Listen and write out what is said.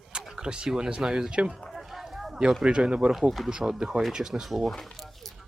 Красиво, не знаю зачем. Я от приїжджаю на барахолку, душа віддихає, чесне слово.